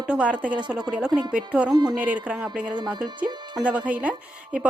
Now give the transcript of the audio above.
வார்த்தைகளை சொல்லக்கூடிய அளவுக்கு இன்றைக்கி பெற்றோரும் முன்னேறி இருக்கிறாங்க அப்படிங்கிறது மகிழ்ச்சி. அந்த வகையில் இப்போ.